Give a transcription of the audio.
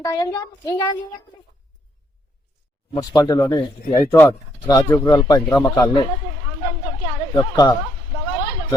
మున్సిపాలిటీలోని 8వ ward Rajiv గృహాలపై Indiramma colony యొక్క.